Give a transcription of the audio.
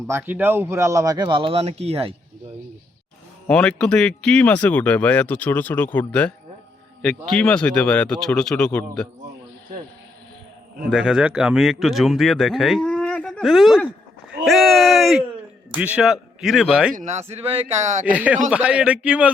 বাকিটাও উপরে আল্লাহ পাকে ভালো জানে কি হয়। অনেকক্ষণ থেকে কি মাছে খোটায় ভাই, এত ছোট ছোট খোট দেয়? এ কি মাছ হইতে পারে এত ছোট ছোট খোট দেয়? দেখা যাক, আমি একটু জুম দিয়ে দেখাই। এই বিশাল কি রে ভাই? নাসির ভাই। এ ভাই, এটা কি মাছ?